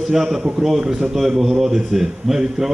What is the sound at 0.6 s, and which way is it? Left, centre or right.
Speech, right.